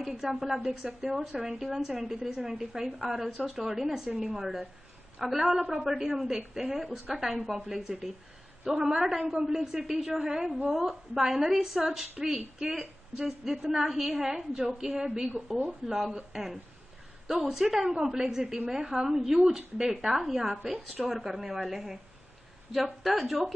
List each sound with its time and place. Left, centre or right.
0.0 s speech: centre
0.7 s a woman's voice: right
1.1 s a woman's voice: centre
20.6 s a woman's voice: right
21.0 s speech: centre
23.0 s speech: centre